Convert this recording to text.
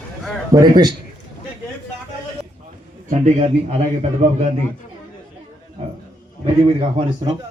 Request చంటి గారిని అలాగే పెద్దబాబు గారిని వేదిక మీదకి ఆహ్వానిస్తున్నాం.